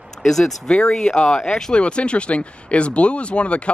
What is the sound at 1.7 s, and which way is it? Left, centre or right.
Speech, left.